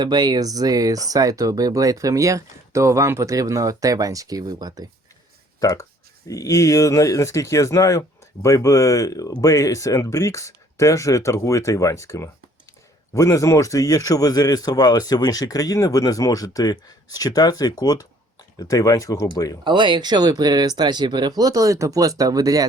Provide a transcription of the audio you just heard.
Беї з сайту Beyblade Premier, то вам потрібно тайванський вибрати. Так. І наскільки я знаю, Base and Bricks теж торгує тайванськими. Ви не зможете, якщо ви зареєструвалися в іншій країні, ви не зможете считати код тайванського бею. Але якщо ви при реєстрації переплутали, то просто видаляєте.